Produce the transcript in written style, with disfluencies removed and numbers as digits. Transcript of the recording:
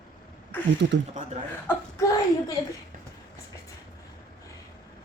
Ay, ito. Napaka-dry. Agay, agay, agay. Sakit.